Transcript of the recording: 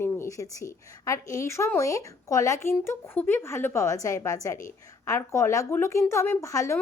নিয়ে এসেছি। আর এই সময়ে কলা কিন্তু খুবই ভালো পাওয়া যায় বাজারে। আর কলাগুলো কিন্তু আমি ভালো।